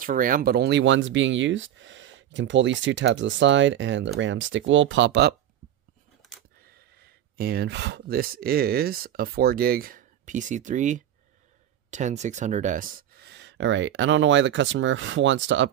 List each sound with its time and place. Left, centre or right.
0.0 s speech: right
7.3 s speech: right